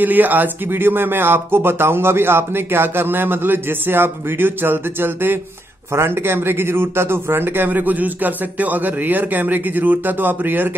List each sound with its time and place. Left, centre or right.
0.0 s a man's voice: right